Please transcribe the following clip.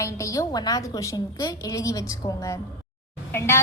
பாயிண்ட்டையும் ஒன்றாவது கொஷினுக்கு எழுதி வச்சுக்கோங்க. ரெண்டாவது.